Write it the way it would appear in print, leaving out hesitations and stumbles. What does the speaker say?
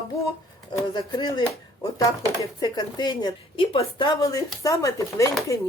Або закрили отак, от, як це контейнер, і поставили в саме тепленьке.